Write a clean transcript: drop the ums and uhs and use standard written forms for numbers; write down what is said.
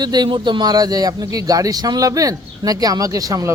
যদি এই মুহূর্তে মারা যায়, আপনি কি গাড়ি সামলাবেন নাকি আমাকে সামলাবেন?